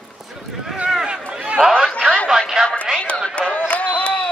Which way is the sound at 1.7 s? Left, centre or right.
Left.